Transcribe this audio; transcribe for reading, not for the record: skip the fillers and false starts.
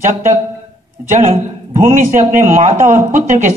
जब तक जन भूमि से अपने माता और पुत्र के।